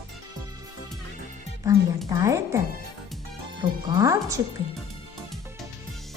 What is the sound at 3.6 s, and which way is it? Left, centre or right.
Speech, centre.